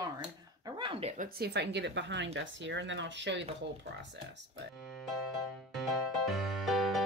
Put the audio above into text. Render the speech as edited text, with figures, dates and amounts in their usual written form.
Yarn around it. Let's see if I can get it behind us here, and then I'll show you the whole process. But.